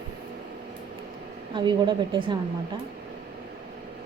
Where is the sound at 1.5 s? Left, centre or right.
Centre.